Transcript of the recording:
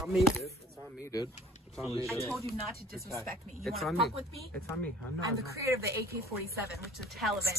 On me, dude. It's on me, dude. It's on me, dude. I told you not to disrespect me. You want to fuck with me? It's on me. I'm the creator of the AK-47, which the Taliban.